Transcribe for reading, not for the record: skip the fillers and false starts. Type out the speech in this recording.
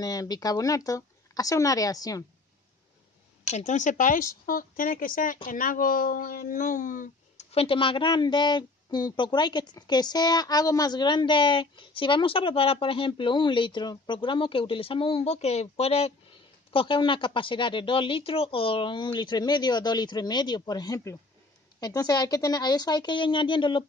El bicarbonato hace una reacción. Entonces para eso tiene que ser en algo, en una fuente más grande. Procurar que sea algo más grande. Si vamos a preparar, por ejemplo, un litro, procuramos que utilizamos un bol que puede coger una capacidad de 2 litros o 1,5 litros o 2,5 litros, por ejemplo. Entonces hay que tener, a eso hay que ir añadiéndolo.